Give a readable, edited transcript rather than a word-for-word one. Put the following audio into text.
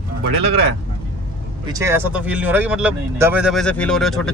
बड़े लग रहा है पीछे, ऐसा तो फील नहीं हो रहा कि मतलब दबे दबे से फील हो रहे हो, छोटे।